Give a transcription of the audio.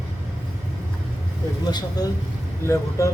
এগুলোর সাথে লেবুটা।